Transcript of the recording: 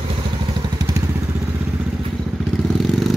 (no speech)